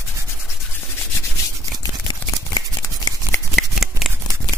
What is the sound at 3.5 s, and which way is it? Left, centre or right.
Shuffling cards, centre.